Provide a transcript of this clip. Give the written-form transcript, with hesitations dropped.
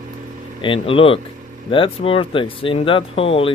And look, that's vortex. In that hole